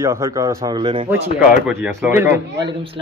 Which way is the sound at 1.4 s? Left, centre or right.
Centre.